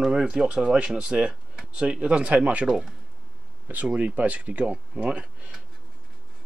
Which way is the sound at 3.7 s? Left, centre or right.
Right.